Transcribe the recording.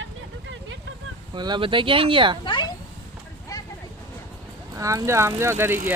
ઓલા બધા ક્યાં ગયા? આમ જો, આમ જો, કરી ગયા.